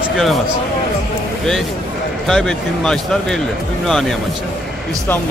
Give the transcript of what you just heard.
Göremez. Ve kaybettiğin maçlar belli. Ümraniye maçı, İstanbul.